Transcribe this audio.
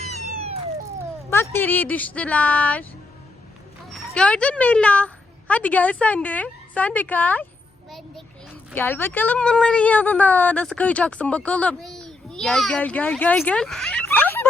Bak nereye düştüler. Gördün mü Ella? Hadi gel sen de. Sen de kay. Ben de kayacağım. Gel bakalım bunların yanına. Nasıl kayacaksın bakalım. Gel gel gel gel gel.